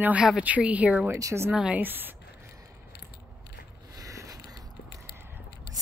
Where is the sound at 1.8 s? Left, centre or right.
Right.